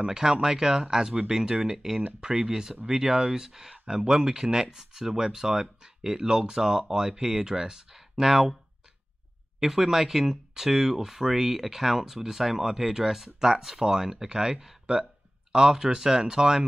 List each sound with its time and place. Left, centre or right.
0.0 s speech: right
7.9 s speech: centre
9.6 s speech: centre